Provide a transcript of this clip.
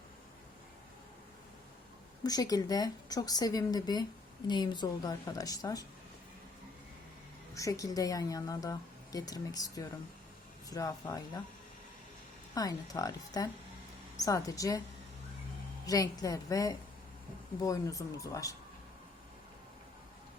Bu şekilde çok sevimli bir ineğimiz oldu arkadaşlar. Bu şekilde yan yana da getirmek istiyorum zürafayla. Aynı tariften sadece renkler ve boynuzumuz var.